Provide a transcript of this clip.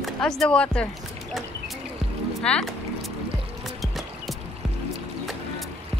How's the water? Huh?